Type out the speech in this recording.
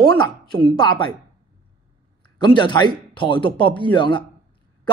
可能仲巴閉。咁就睇台獨搏邊樣啦。